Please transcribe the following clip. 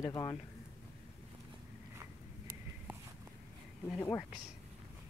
On. And then it works.